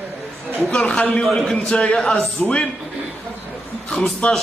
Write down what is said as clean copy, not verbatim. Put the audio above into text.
وكنخليو لك نتايا الزوين 15.